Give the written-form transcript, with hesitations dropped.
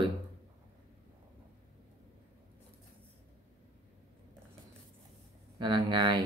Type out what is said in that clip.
Đây là ngày.